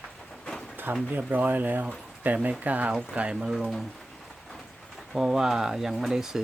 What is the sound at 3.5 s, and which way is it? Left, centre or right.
Speech, centre.